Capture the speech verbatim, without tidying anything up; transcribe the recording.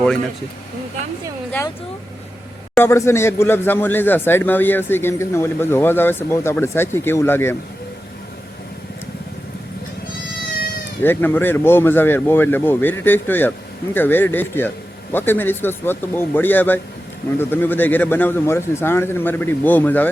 હોળી નાખશે. હું કામ છે, હું જાઉં છું. આપણે છે ને એક ગુલાબ જામુન લઈ જા, સાઈડમાં આવી આવશે, કેમ કે છે ને ઓલી બાજુ અવાજ આવે છે બહુ, તો આપણે સાચી કેવું લાગે એમ. એક નંબર યાર, બહુ મજા આવે યાર, બહુ એટલે બહુ વેરી ટેસ્ટ હોય યાર, એમ કે વેરી ટેસ્ટ યાર. બાકી મેં इसका સ્વાદ તો બહુ બઢિયા હે ભાઈ. તો તમે બધા ઘરે બનાવજો મોરસની સાણ છે ને મારી બેટી, બહુ મજા આવે.